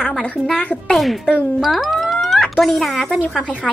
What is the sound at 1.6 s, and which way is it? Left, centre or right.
Music, centre.